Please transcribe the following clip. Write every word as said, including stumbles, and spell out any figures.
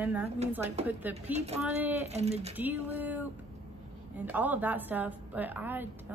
And that means like put the peep on it and the D-loop and all of that stuff, but I don't.